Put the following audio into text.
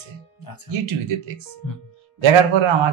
ইউটিউবে দেখছে। দেখার পরে আমার।